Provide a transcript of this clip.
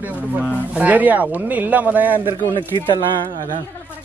சரியா, ஒன்றும் இல்லாம தான் இருந்திருக்கு. ஒன்றும் கீத்தெல்லாம் அதான்.